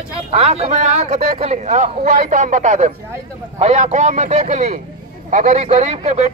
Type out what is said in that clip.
आंख में आंख देख ली, वो आई तो हम बता दें, भाई आंखों में देख ली, अगर ये गरीब के बेटी।